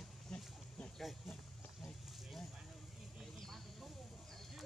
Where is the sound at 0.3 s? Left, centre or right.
Centre.